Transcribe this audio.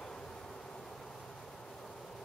(no speech)